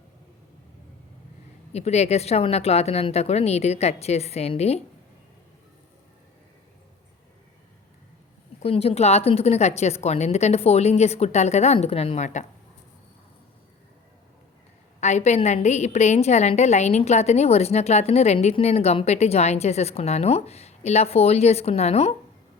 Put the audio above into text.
ఇప్పుడు ఎక్స్ట్రా ఉన్న క్లాత్ని అంతా కూడా నీట్గా కట్ చేసేయండి. కొంచెం క్లాత్ ఉంచుకుని కట్ చేసుకోండి, ఎందుకంటే ఫోల్డింగ్ చేసి కుట్టాలి కదా, అందుకుని అనమాట. అయిపోయిందండి. ఇప్పుడు ఏం చేయాలంటే లైనింగ్ క్లాత్ని ఒరిజినల్ క్లాత్ని రెండింటిని నేను గమ్ పెట్టి జాయిన్ చేసేసుకున్నాను. ఇలా ఫోల్డ్ చేసుకున్నాను.